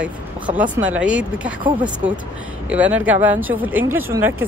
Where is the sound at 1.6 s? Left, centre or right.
Centre.